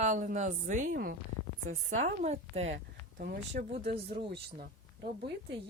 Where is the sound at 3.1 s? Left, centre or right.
Right.